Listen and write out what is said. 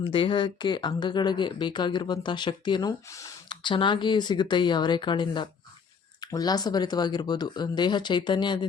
ದೇಹಕ್ಕೆ, ಅಂಗಗಳಿಗೆ ಬೇಕಾಗಿರುವಂಥ ಶಕ್ತಿಯನ್ನು ಚೆನ್ನಾಗಿ ಸಿಗುತ್ತೆ ಈ ಅವರೆಕಾಳಿಂದ. ಉಲ್ಲಾಸಭರಿತವಾಗಿರ್ಬೋದು, ದೇಹ ಚೈತನ್ಯದಿಂದ.